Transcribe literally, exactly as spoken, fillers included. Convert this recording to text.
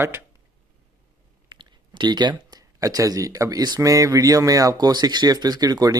ठीक है। अच्छा जी, अब इसमें वीडियो में आपको sixty F P S की रिकॉर्डिंग।